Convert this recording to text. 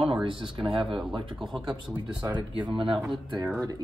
Or he's just going to have an electrical hookup, so we decided to give him an outlet there at